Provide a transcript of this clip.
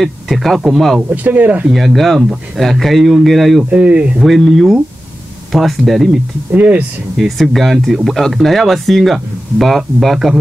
Tekakomaawo. Okitegeera? Yagamba akayongerayo when you pass the limit. Siga nti naye abasinga.